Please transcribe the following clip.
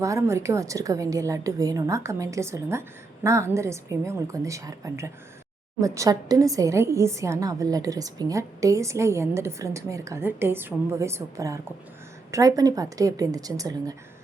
வாரம் வரைக்கும் வச்சுருக்க வேண்டிய லட்டு வேணும்னா கமெண்ட்டில் சொல்லுங்கள். நான் அந்த ரெசிபியுமே உங்களுக்கு வந்து ஷேர் பண்ணுறேன். நம்ம சட்டுன்னு செய்கிற ஈஸியான அவல் லட்டு ரெசிபிங்க. டேஸ்ட்டில் எந்த டிஃப்ரென்ஸுமே இருக்காது. டேஸ்ட் ரொம்பவே சூப்பராக இருக்கும். ட்ரை பண்ணி பார்த்துட்டு எப்படி இருந்துச்சுன்னு சொல்லுங்கள்.